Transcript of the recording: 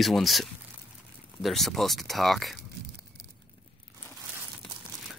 These ones, they're supposed to talk.